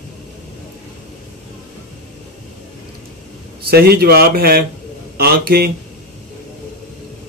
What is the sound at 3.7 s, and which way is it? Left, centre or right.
Speech, right.